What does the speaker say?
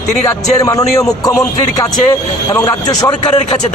তিনি রাজ্যের মাননীয় মুখ্যমন্ত্রীর কাছে এবং রাজ্য সরকারের কাছে।